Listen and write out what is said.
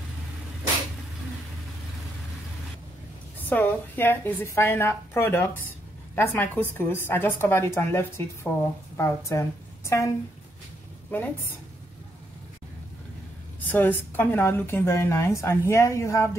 So here is the final product. That's my couscous. I just covered it and left it for about 10 minutes. So it's coming out looking very nice. And here you have the